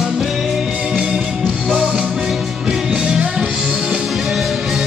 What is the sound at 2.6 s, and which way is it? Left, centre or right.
Music, centre.